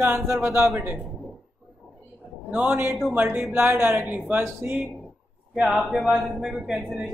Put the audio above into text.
Answer बताओ बेटे। No need to multiply directly, first see कि आपके पास इसमें कोई कैंसिलेशन।